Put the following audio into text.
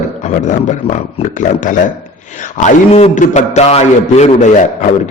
அவர் தான் பரமா உங்களுக்கெல்லாம் தலை. 510 பேருடையார். அவருக்கு.